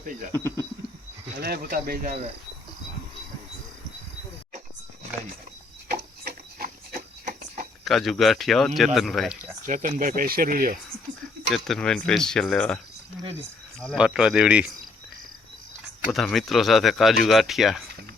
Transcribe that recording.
કાજુ ગાંઠિયા હો, ચેતનભાઈ. ચેતનભાઈ સ્પેશિયલ લ્યો. ચેતનભાઈ સ્પેશિયલ લેવા બાટવા દેવડી બધા મિત્રો સાથે કાજુ ગાંઠિયા.